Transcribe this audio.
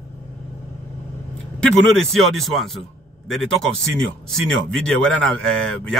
People no dey see all these ones. So they talk of senior, senior video, whether na.